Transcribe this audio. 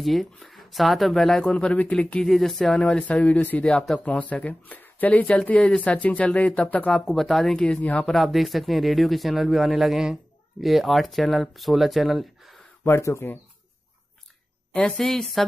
साथ में bell icon पर भी क्लिक कीजिए जिससे आने वाली सभी वीडियो सीधे आप तक पहुंच सके। चलिए चलती है, सर्चिंग चल रही है तब तक आपको बता दें कि यहाँ पर आप देख सकते हैं रेडियो के चैनल भी आने लगे हैं। ये 8 चैनल 16 चैनल बढ़ चुके हैं। ऐसे ही सब।